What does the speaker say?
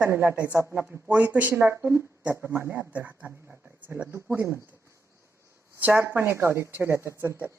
हाताने लाटायचं. आपण आपली पोळी कशी लाटतो ना त्याप्रमाणे अर्ध्या हाताने लाटायचं. ह्याला दुपुडी म्हणते. चार पण एकावर एक ठेवल्या तर चालतात.